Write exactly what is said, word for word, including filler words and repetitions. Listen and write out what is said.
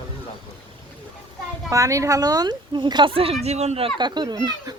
পানি ঢালুন, গাছের জীবন রক্ষা করুন।